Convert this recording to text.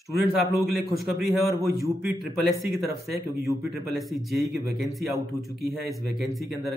Students, आप लोगों के लिए खुशखबरी है और वो UPSSSC की तरफ से है, क्योंकि UPSSSC JE की वैकेंसी आउट हो चुकी है। इस वैकेंसी के अंदर।